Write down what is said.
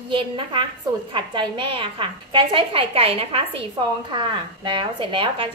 เย็นนะคะ สูตรขัดใจแม่ค่ะ การใช้ไข่ไก่นะคะ4ฟองค่ะ แล้วเสร็จแล้วการ